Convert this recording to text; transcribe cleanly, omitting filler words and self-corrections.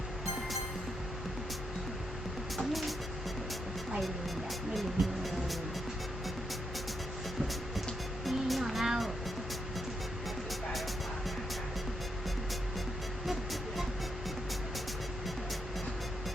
ไปเลยอะไม่รู้เลย นี่ของเรา